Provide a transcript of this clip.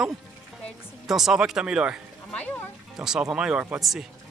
Então salva que tá melhor. A maior. Então salva a maior, pode ser.